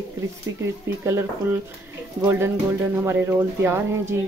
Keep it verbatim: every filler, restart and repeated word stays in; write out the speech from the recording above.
Crispy crispy, colourful, golden golden हमारे role तैयार हैं जी।